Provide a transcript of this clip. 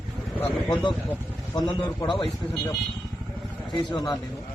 19 వరకు కూడా వైస్ ప్రెసిడెంట్గా చేసి ఉన్నాను నేను.